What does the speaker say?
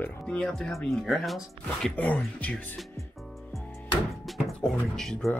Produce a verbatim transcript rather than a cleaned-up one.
Then you have to have it in your house. Fucking orange juice. Orange juice, bro.